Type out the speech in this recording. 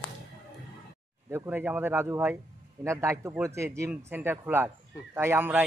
দেখুন এই যে আমাদের রাজু ভাই, এনার দায়িত্ব পড়েছে জিম সেন্টার খোলার, তাই আমরা।